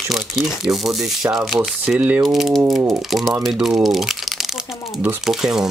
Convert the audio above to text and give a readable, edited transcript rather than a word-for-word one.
Último aqui, eu vou deixar você ler o nome dos Pokémon.